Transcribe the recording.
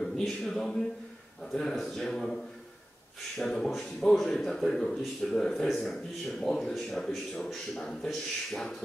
Nieświadomy, a teraz działam w świadomości Bożej, dlatego w liście do Efezjan piszę: modlę się, abyście otrzymali też światło.